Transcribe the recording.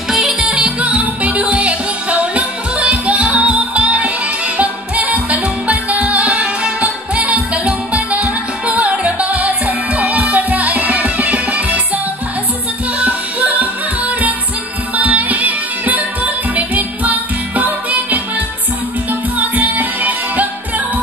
ไปไหนก็เอาไปด้วยขึ้นเขาลงห้วยก็เอาไป บังแพ้ตะลุงบ้านนา บังแพ้ตะลุงบ้านนาบัวระบาฉันขออะไร สาวผาสสกาว่ารักฉันไหม รักกันไม่ผิดหวังขอเพียงได้ฟังฉันก็พอใจ กับเรา